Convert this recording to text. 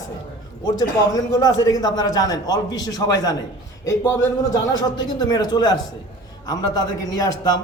ওর যে প্রবলেমগুলো আছে এটা কিন্তু আপনারা জানেন, অল বিশ্ব সবাই জানে। এই প্রবলেমগুলো জানা সত্ত্বেও কিন্তু মেয়েরা চলে আসছে। আমরা তাদেরকে নিয়ে আসতাম।